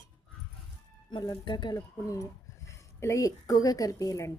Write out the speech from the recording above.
ములగ్గా కలుపుకుని ఇలా ఎక్కువగా కలిపేయాలండి.